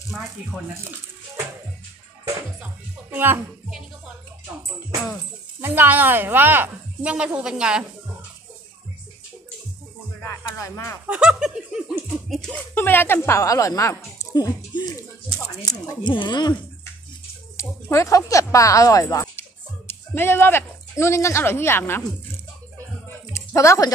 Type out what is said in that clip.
มากี่คนนะพี่ เป็นไง มันได้หน่อยว่าเมี่ยงปลาทูเป็นไง พูดไม่ได้อร่อยมาก ไม่ได้จำเปล่าอร่อยมาก อันนี้ถุง หืมเฮ้ยเขาเก็บปลาอร่อยว่ะ ไม่ได้ว่าแบบนู่นนี่นั่นอร่อยทุกอย่างนะ เพราะว่าคน